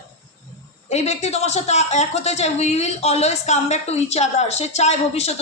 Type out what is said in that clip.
এই ব্যক্তি তোমার সাথে এক হতে চায়। We will always come back to each other. সে চায় ভবিষ্যতে।